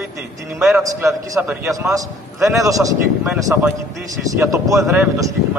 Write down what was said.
Την ημέρα της κλαδικής απεργίας μας δεν έδωσα συγκεκριμένες απαντήσεις για το πού εδρεύει το συγκεκριμένο.